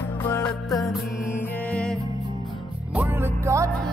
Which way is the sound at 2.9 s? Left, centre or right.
Centre.